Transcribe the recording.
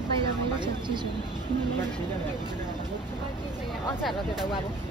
बाहिर बाहिर छ चिजहरू। अचार हो त्यो त अब।